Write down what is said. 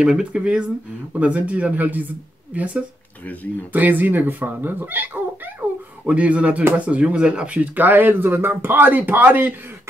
Mit gewesen. Und dann sind die dann halt diese, wie heißt das? Dresine. Dresine gefahren, ne? So, und die sind natürlich, weißt du, so Junggesellenabschied, geil und so, wir machen Party, Party.